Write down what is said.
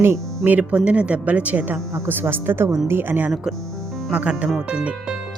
మీరు పొందిన దెబ్బల చేత మాకు స్వస్థత ఉంది అని మాకు అర్థమవుతుంది.